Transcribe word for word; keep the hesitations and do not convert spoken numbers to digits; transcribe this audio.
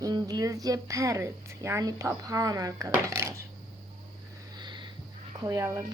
İngilizce parrot, yani papağan arkadaşlar. Koyalım.